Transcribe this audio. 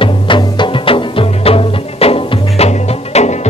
(no speech)